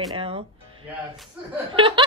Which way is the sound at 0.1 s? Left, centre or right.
Right.